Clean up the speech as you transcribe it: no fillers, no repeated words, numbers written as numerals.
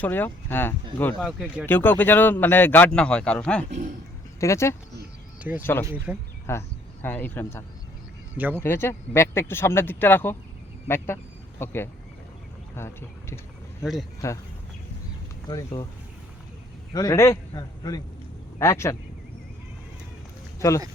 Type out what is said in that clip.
সরে যাও। হ্যাঁ, গুড। কেউ কাউকে যেন মানে গার্ড না হয় কারোর। হ্যাঁ, ঠিক আছে। ঠিক আছে। চলো। এই ফ্রেম। হ্যাঁ, এই ফ্রেম থাক। যাবো। ঠিক আছে, ব্যাগটা একটু সামনের দিকটা রাখো, ব্যাগটা। ওকে, হ্যাঁ, ঠিক ঠিক। রেডি? হ্যাঁ। রোলিং। তো রোলিং। রেডি? হ্যাঁ, রোলিং। অ্যাকশন, চলো।